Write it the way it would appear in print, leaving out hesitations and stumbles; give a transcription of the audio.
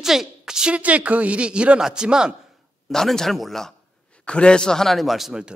실제 그 일이 일어났지만 나는 잘 몰라. 그래서 하나님 말씀을 들어.